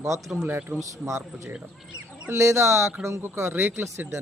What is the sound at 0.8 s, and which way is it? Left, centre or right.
Speech, right.